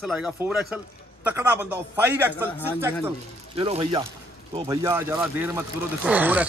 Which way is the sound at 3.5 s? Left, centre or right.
Centre.